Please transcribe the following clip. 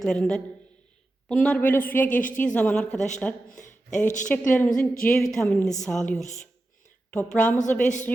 Bunlar böyle suya geçtiği zaman arkadaşlar çiçeklerimizin C vitaminini sağlıyoruz. Toprağımızı besliyoruz.